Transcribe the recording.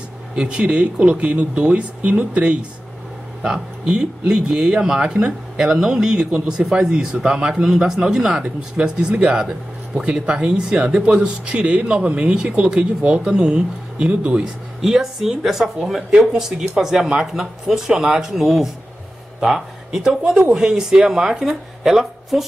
Eu tirei, coloquei no 2 e no 3, tá? E liguei a máquina. Ela não liga quando você faz isso, tá? A máquina não dá sinal de nada, é como se estivesse desligada, porque ele está reiniciando. Depois eu tirei novamente e coloquei de volta no 1 e no 2. E assim, dessa forma, eu consegui fazer a máquina funcionar de novo, tá? Então, quando eu reiniciei a máquina, ela funcionou.